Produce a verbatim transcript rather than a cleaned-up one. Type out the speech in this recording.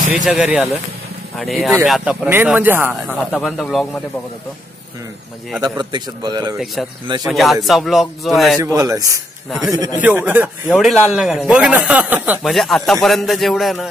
श्रीच्या घरी आलोय आणि आम्ही आतापर्यंत मेन म्हणजे हा. आतापर्यंत ब्लॉग मध्ये बघत होतो, म्हणजे आता प्रत्यक्षात बघायला प्रत्यक्षात. भेटलं. नशीब म्हणजे आजचा ब्लॉग जो आहे तू नशीब तो- बोलायस. नाही, असं काय नाही. एवढी लाल नाही करायची. बघ ना. म्हणजे आतापर्यंत जेवढं आहे ना.